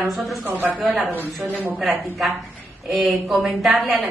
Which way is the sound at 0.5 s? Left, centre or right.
Right.